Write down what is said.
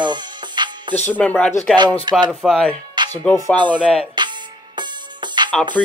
Just remember, I just got on Spotify, so go follow that. I appreciate.